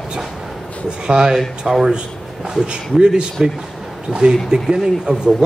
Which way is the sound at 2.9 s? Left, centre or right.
Right.